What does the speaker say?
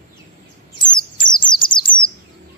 (no speech)